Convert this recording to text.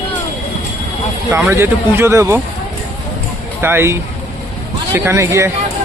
তো আমরা যেহেতু পুজো দেব, তাই সেখানে গিয়ে।